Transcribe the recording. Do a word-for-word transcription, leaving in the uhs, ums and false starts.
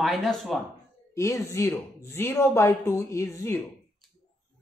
Minus one is zero. zero by two is zero.